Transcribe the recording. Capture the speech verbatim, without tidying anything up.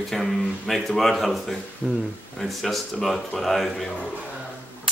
We can make the world healthy. Mm. And it's just about what I dream of.